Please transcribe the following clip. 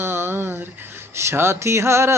সাথী হারা।